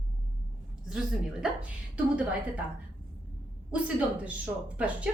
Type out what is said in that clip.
Зрозуміли, так? Тому давайте так. Усвідомте, що в першу чергу.